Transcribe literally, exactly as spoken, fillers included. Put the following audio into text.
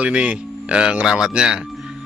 Ini eh, ngerawatnya.